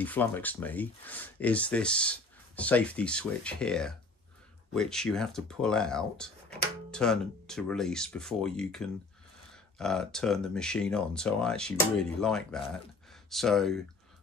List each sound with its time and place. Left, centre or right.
0.0 s speech: centre